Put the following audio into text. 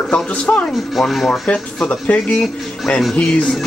Worked out just fine. One more hit for the piggy, and he's